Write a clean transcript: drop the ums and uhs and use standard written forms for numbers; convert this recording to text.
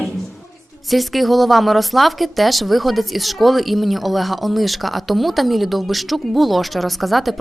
Сільський голова Мирославки теж виходець із школи імені Олега Онишка, а тому Тамілі Довбищук було що розказати.